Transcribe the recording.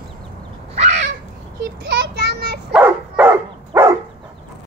Ha! He picked out my flashlight.